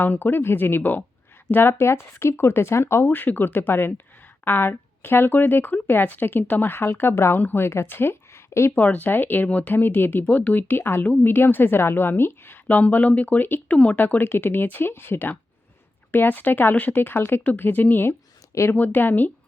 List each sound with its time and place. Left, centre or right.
0.0 s a woman's voice: left
8.7 s speech: left
12.6 s speech: left